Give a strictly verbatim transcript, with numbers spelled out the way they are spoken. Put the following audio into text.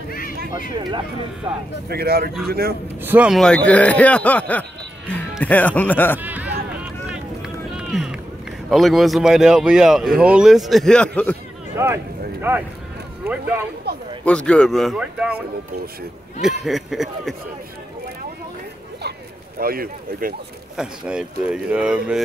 I see a lacking inside. Figured out how to use it now? Something like that. Hell no. I'm looking for somebody to help me out. You hold this? Guys, guys, slow it down. What's good, man? Slow it down. Same old bullshit. How are you? How you been? Same thing, you know what I mean?